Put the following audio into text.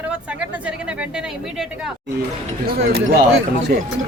తర్వాత సంఘటన జరిగిన వెంటనే ఇమీడియట్ గా. అక్కడ నుంచి.